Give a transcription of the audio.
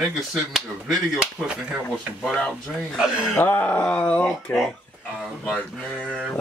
Nigga sent me a video clip of him with some butt out jeans on. Ah, okay. I was like, man.